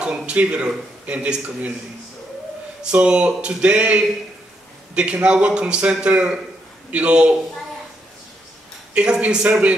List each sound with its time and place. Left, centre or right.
0.0 s a man's voice: centre
2.8 s a man's voice: centre
8.9 s a man's voice: centre